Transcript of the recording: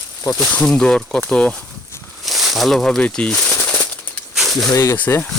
কত সুন্দর, কত ভালোভাবে এটি হয়ে গেছে।